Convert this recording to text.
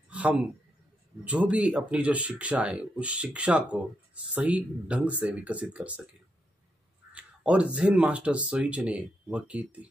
हम जो भी अपनी जो शिक्षा है उस शिक्षा को सही ढंग से विकसित कर सके। और ज़ेन मास्टर सोइची ने वह की थी।